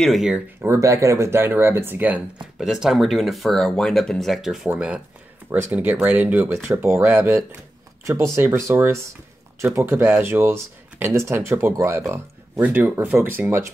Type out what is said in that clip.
Here, and we're back at it with Dino Rabbits again, but this time we're doing it for a Wind-Up Inzektor format. We're just going to get right into it with triple Rabbit, triple Sabersaurus, triple Cabajules, and this time triple Guaiba. We're focusing much